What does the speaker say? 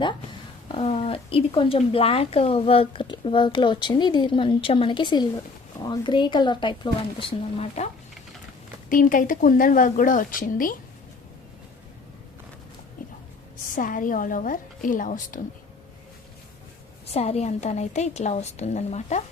ఇది కొంచెం బ్లాక్ వర్క్లో వచ్చింది. ఇది కొంచెం మనకి silver grey colour టైప్లో కనిపిస్తుంది అనమాట. దీనికైతే కుందన్ వర్క్ కూడా వచ్చింది. శారీ ఆల్ ఓవర్ ఇలా వస్తుంది. శారీ అంతానైతే ఇట్లా వస్తుంది అనమాట.